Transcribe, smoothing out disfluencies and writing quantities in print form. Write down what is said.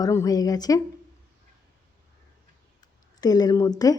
গরম হয়ে গেছে। তেলের মধ্যে।